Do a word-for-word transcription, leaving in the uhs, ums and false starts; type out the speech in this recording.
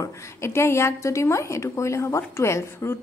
এতিয়া ইয়াক যদি মই এইটো কৰিলে হ'ব টুৱেল্ভ ৰুট।